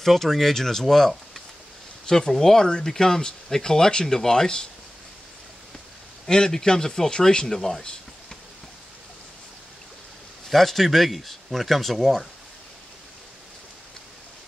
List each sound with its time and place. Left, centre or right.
0.0 s speech: centre; by 4.6 s left
6.2 s speech: left
7.4 s speech: centre
10.5 s speech: centre